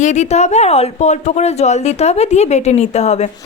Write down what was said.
দিয়ে দিতে হবে আর অল্প অল্প করে জল দিতে হবে, দিয়ে বেটে নিতে হবে।